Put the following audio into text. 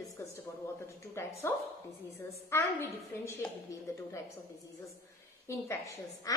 Discussed about what are the two types of diseases, and we differentiate between the two types of diseases, infectious.